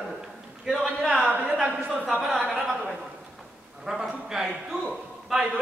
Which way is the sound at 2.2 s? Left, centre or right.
Centre.